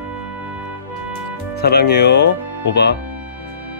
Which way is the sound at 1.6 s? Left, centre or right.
Left.